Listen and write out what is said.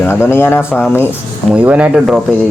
അതുകൊണ്ട് ഞാൻ ആ ഫാം മുഴുവനായിട്ട് ഡ്രോപ്പ് ചെയ്ത്.